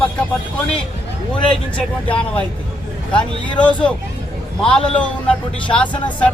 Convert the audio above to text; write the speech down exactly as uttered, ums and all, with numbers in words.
పక్క పట్టుకొని ఊరేగించేటువంటి ఆనవాయితీ. కానీ ఈరోజు మాలలో ఉన్నటువంటి శాసనసభ.